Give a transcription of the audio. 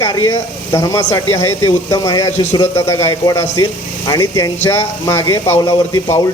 कार्य धर्मासाठी आहे ते उत्तम आहे अशी सुरतदादा गायकवाड असतील आणि त्यांच्या मागे पावलावरती पाऊल.